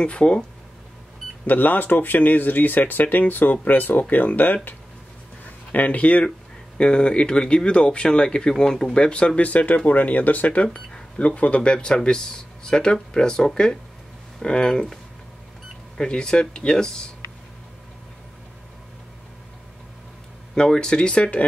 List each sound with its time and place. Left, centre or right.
0.0 s speech: left
1.5 s speech: left
5.7 s speech: left; by 15.0 s centre
16.0 s speech: centre
20.5 s speech: centre